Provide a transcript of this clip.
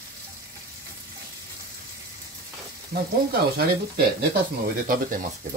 まあ、今回おしゃれぶってレタスの上で食べてますけど。